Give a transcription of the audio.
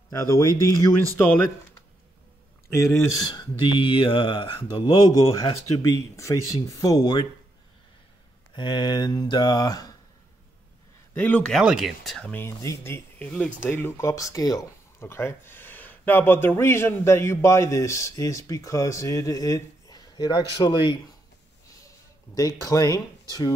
Now, the way that you install it, it is the logo has to be facing forward, and they look elegant. I mean, they look upscale. Okay. Now, but the reason that you buy this is because it actually, they claim to.